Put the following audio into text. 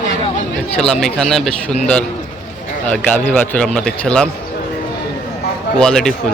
দেখছিলাম এখানে বেশ সুন্দর গাভী বাছুর আমরা দেখছিলাম, কোয়ালিটি ফুল।